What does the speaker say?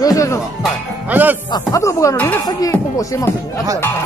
ろしくお願いします。はい。ありがとうございます。あと僕連絡先僕教えますんで、後から。